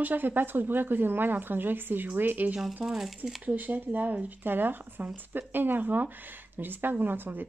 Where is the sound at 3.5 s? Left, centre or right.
Right.